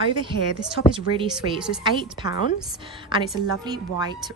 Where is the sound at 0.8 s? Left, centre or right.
Left.